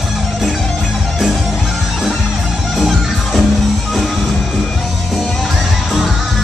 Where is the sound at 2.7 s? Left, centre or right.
Centre.